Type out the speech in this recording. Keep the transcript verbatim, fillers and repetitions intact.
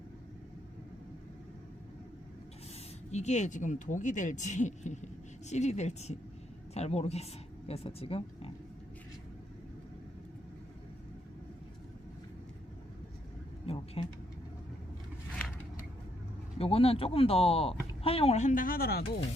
이게 지금 독이 될지 실이 될지 잘 모르겠어요. 그래서 지금 이렇게 요거는 조금 더 활용을 한다 하더라도.